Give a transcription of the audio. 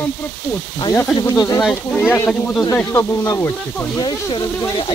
Я хоч буду знати, хто був наводчиком. Я еще раз говорю.